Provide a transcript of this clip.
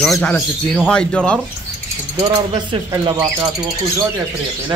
زوج على 60. وهاي الدرر؟ الدرر بس فحله باقيات، واكو زوج افريقي.